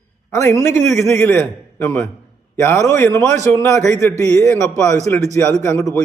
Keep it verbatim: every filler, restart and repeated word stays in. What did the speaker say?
ஆனால் இன்னைக்கு சிந்திக்கலையே நம்ம. யாரோ என்னமா சொன்னால் கைத்தட்டி எங்கள் அப்பா விசில் அடித்து அதுக்கு அங்கிட்டு போய்.